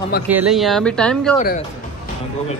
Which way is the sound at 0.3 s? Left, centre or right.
Centre.